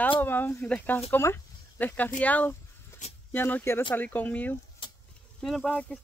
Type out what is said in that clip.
¿Cómo es? Descarriado. Ya no quiere salir conmigo. Miren, pues aquí.